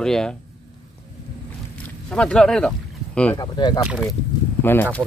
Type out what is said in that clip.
Ya. Sama delok rene to. Gak percaya kapure. Mana? Kapur.